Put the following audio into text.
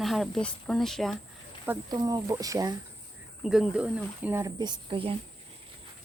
Na-harvest ko na siya. Pag tumubo siya, hanggang doon, oh, hinarvest ko yan.